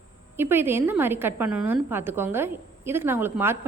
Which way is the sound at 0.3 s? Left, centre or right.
Centre.